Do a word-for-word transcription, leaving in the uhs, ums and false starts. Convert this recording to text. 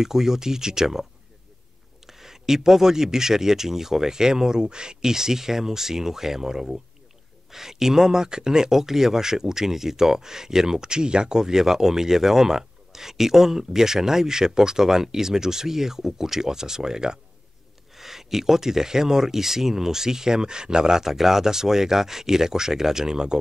I otići ćemo. I povolji biše riječi njihove Hemoru i Sihemu sinu Hemorovu. I momak ne oklijevaše učiniti to, jer mu kći Jakovljeva omilje veoma. I on bješe najviše poštovan između svijeh u kući oca svojega. I otide Hemor i sin mu Sihem na vrata grada svojega i rekoše građanima.